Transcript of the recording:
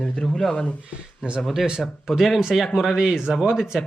Не відрегульований, не заводився. Подивимося, як муравей заводиться.